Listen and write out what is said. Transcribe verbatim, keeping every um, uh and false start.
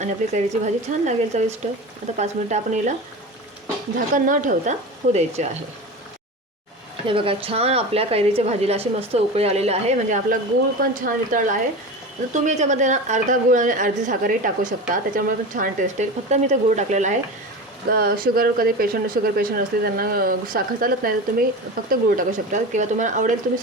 आणि आपली कैरीची भाजी छान लागेल चविष्ट. आता पाच मिनटं आपण हिला झाकण न ठेवता होऊ द्यायचे आहे. हे बघा, छान आपल्या कैरीच्या भाजीला अशी मस्त उकळी आलेली आहे. म्हणजे आपला गूळ पण छान वितळला आहे. तर तुम्ही याच्यामध्ये ना अर्धा गूळ आणि अर्धी साखरही टाकू शकता, त्याच्यामुळे पण छान टेस्ट येईल. फक्त मी ते गूळ टाकलेला आहे. शुगर कधी patient sugar patient असले त्यांना साखर चालत नाही, तर तुम्ही फक्त गूळ टाकू शकता किंवा तुम्हाला आवडेल तुम्ही.